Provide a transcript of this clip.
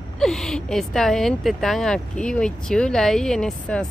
Esta gente están aquí muy chula ahí en esas.